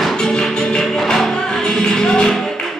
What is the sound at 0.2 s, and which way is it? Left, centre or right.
Music, centre.